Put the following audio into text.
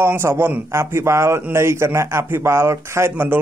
ងសាវុន អភិបាលនៃគណៈអភិបាលខេត្តមណ្ឌល។